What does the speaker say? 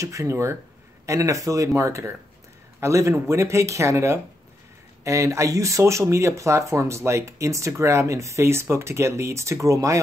Entrepreneur and an affiliate marketer. I live in Winnipeg, Canada, and I use social media platforms like Instagram and Facebook to get leads to grow my